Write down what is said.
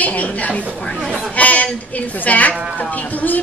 That for. And in fact, the people who